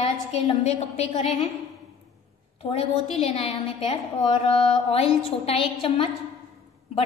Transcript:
प्याज के लंबे कप्पे करे हैं, थोड़े बहुत ही लेना है हमें प्याज। और ऑयल छोटा एक चम्मच।